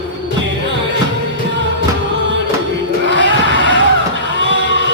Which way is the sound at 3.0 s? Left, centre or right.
Right.